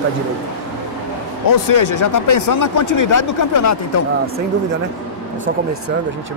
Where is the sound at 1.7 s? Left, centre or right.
Left.